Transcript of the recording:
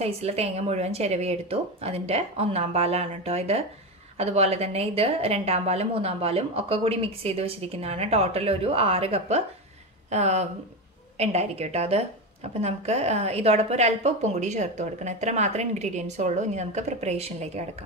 സൈസിലെ തേങ്ങ മുഴുവൻ ചിരവിയെടുത്തു. അതിന്റെ ഒന്നാം പാലാണ് കേട്ടോ ഇത്. അതുപോലെ തന്നെ ഇത് രണ്ടാം പാലും മൂന്നാം പാലും ഒക്കെ കൂടി മിക്സ് ചെയ്ത് വെച്ചിരിക്കുന്നതാണ്. ടോട്ടൽ ഒരു 6 കപ്പ് ഉണ്ടായിരിക്കും കേട്ടോ അത്. അപ്പം നമുക്ക് ഇതോടൊപ്പം ഒരു അല്പം ഉപ്പും കൂടി ചേർത്ത് കൊടുക്കണം. എത്ര മാത്രം ഇൻഗ്രീഡിയൻസ് ഉള്ളൂ. ഇനി നമുക്ക് പ്രിപ്പറേഷനിലേക്ക് കടക്കാം.